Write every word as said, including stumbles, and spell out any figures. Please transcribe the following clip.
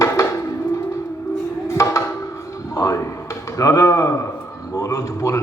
ভাই। দাদা, ভরতপুর।